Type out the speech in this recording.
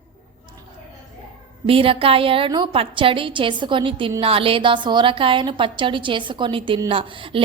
బీరకాయను పచ్చడి చేసుకొని తిన్నా, లేదా సొరకాయను పచ్చడి చేసుకొని తిన్నా.